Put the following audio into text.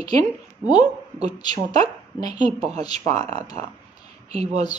लेकिन वो गुच्छों तक नहीं पहुंच पा रहा था। He was